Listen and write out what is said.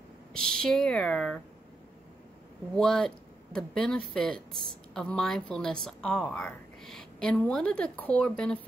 Share what the benefits of mindfulness are. And one of the core benefits